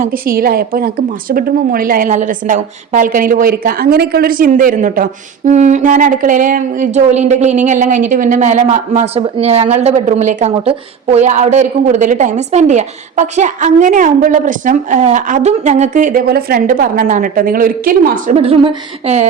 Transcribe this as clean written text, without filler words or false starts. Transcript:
ഞങ്ങൾക്ക് ശീലമായപ്പോൾ ഞങ്ങൾക്ക് master bedroom മുകളിലായാൽ നല്ല രസമുണ്ടാകും, ബാൽക്കണിയിൽ പോയിരിക്കുക, അങ്ങനെയൊക്കെയുള്ളൊരു ചിന്തയായിരുന്നു കേട്ടോ. ഞാൻ അടുക്കളയിലെ ജോലിന്റെ ക്ലീനിങ് എല്ലാം കഴിഞ്ഞിട്ട് പിന്നെ മേലെ മാസ്റ്റർ ഞങ്ങളുടെ ബെഡ്റൂമിലേക്ക് അങ്ങോട്ട് പോയി അവിടെ ആയിരിക്കും കൂടുതൽ ടൈം സ്പെൻഡ് ചെയ്യുക. പക്ഷെ അങ്ങനെ ആകുമ്പോഴുള്ള പ്രശ്നം, അതും ഞങ്ങൾക്ക് ഇതേപോലെ ഫ്രണ്ട് പറഞ്ഞതാണ് കേട്ടോ, നിങ്ങൾ ഒരിക്കലും മാസ്റ്റർ ബെഡ്റൂം